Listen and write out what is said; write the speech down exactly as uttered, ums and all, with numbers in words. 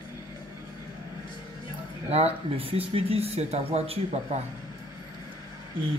Là, le fils lui dit, c'est ta voiture, papa. Il